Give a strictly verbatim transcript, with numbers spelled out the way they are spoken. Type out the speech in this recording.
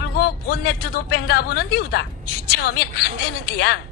불고 본네트도 뺑가부는 디우다. 주차하면 안 되는 디양.